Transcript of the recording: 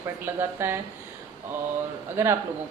लगाता है। और अगर आप लोगों